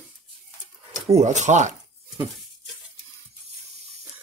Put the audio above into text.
Ooh, that's hot.